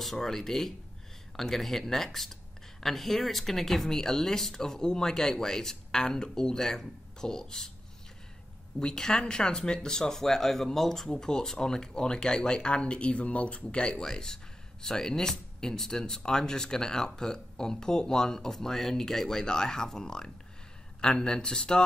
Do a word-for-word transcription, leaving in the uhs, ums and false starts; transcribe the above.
Or L E D. I'm gonna hit next, and here it's gonna give me a list of all my gateways and all their ports. We can transmit the software over multiple ports on a, on a gateway and even multiple gateways. So in this instance, I'm just gonna output on port one of my only gateway that I have online. And then to start,